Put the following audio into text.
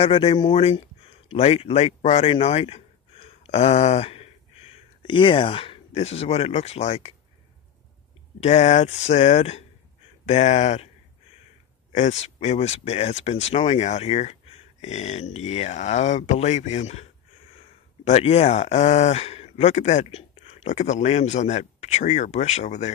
Saturday morning, late Friday night. Yeah, this is what it looks like. Dad said that it's been snowing out here, and yeah, I believe him. But yeah, look at that. Look at the limbs on that tree or bush over there.